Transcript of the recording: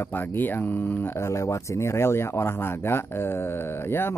Pagi yang lewat sini rel ya, olahraga ya.